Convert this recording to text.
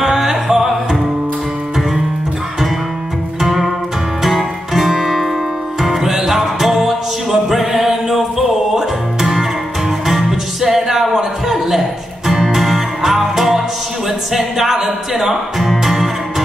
My heart. Well, I bought you a brand new Ford, but you said I want a Cadillac. I bought you a $10 dinner.